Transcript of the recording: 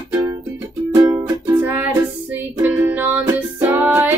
Tired of sleeping on the side.